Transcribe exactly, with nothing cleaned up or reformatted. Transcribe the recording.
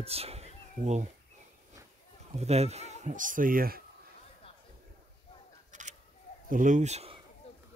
Wool over there, that's the uh, the loos.